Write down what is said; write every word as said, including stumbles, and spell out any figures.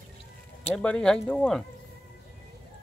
Hey buddy, how you doing?